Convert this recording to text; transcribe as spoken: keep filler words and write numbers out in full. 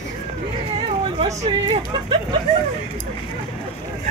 Ой, машина.